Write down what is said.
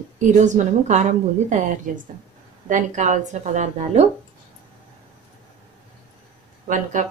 ఈరోజు మనము కారం బూందీ తయారు చేస్తాం. దానికి కావాల్సిన పదార్థాలు 1 కప్.